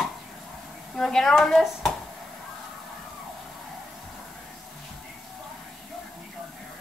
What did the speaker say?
You want to get on this?